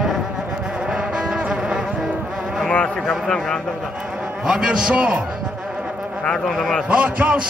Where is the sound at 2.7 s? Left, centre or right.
Centre.